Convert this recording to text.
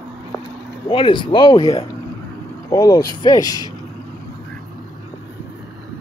Water's low here. All those fish.